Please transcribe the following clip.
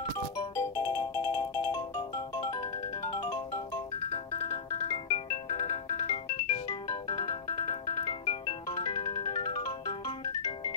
(no speech)